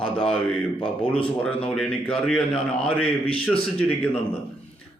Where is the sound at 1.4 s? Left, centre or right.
Centre.